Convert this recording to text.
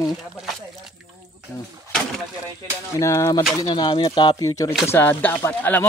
Minamadali na namin at future ito sa dapat alam mo.